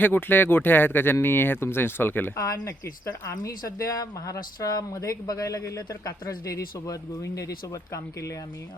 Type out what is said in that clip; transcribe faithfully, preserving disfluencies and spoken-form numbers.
हे कुठले गोठे आहेत का ज्यांनी हे तुमचं इन्स्टॉल केलं? आ, नक्कीच. तर आम्ही सध्या महाराष्ट्रामध्ये बघायला गेलं तर कात्रज डेअरीसोबत, गोविंद डेअरीसोबत काम केले आम्ही.